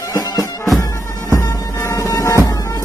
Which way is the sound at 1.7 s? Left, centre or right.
Left.